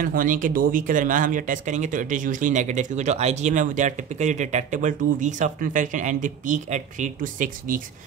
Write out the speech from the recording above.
होने के 2 वीक के दरमियान हम ये टेस्ट करेंगे तो it is usually negative, क्योंकि जो IgM है वो they are typically detectable 2 weeks after infection and they peak at 3 to 6 weeks।